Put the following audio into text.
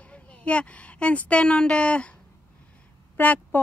Yeah, and stand on the black.